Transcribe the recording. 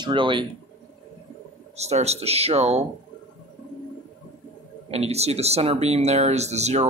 Really starts to show. And you can see the center beam there is the zero.